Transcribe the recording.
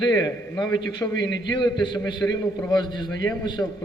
Навіть якщо ви і не ділитеся, ми все рівно про вас дізнаємося.